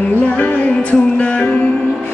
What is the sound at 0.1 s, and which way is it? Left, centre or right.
Music, left.